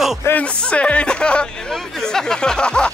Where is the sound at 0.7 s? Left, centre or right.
Centre.